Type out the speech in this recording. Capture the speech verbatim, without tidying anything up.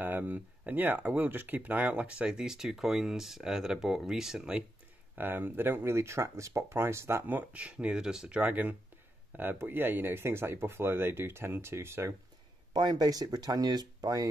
Um, and yeah, I will just keep an eye out. Like I say, these two coins uh, that I bought recently, um, they don't really track the spot price that much, neither does the dragon. Uh, but yeah, you know, things like your buffalo, they do tend to. So buying basic Britannias, buying